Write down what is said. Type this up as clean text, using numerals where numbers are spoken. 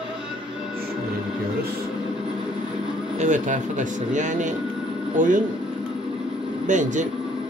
Şöyle gidiyoruz. Evet arkadaşlar, yani oyun bence.